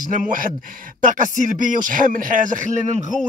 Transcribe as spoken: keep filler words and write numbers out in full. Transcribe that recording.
من واحد الطاقة سلبية وشحال من حاجة خلانا نغوت.